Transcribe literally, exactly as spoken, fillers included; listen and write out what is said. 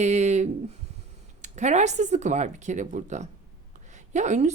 Ee, kararsızlık var bir kere burada. Ya önünüz